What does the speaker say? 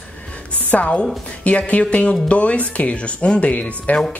Sal, e aqui eu tenho dois queijos. Um deles é o